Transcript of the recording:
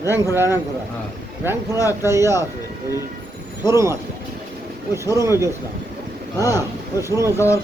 র্যাংখোলা। হ্যাঁ। র্যাংখোলা একটা ইয়ে আছে, ওই শোরুম আছে, ওই শোরুমে গেছিলাম। হ্যাঁ, ওই শোরুমে যাওয়ার।